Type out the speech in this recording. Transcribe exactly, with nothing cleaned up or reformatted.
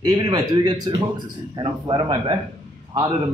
Even if I do get two hooks and I'm flat on my back, harder to